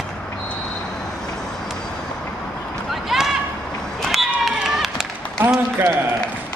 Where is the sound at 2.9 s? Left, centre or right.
Centre.